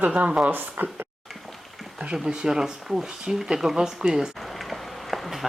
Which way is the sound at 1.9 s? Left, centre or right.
Right.